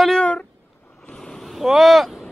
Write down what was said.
Geliyor.